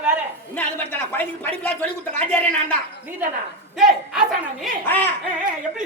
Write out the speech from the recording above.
வேற. என்ன அது மாதிரி தானே குழந்தைக்கு படிப்புலாம் சொல்லி கொடுத்த வாத்தியாரே நான் தான். நீ தானா? டேய் ஆசானா நீ? ஆ. எப்படி?